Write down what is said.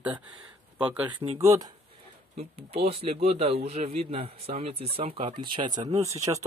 Это пока их не год. Ну, после года уже видно, самец и самка отличаются. Ну, сейчас.